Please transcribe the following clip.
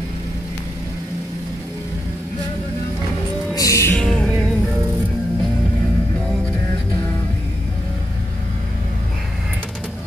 よし。